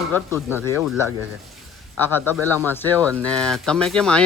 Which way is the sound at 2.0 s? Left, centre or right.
Centre.